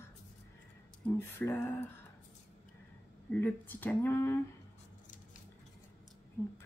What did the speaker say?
Une fleur, le petit camion, une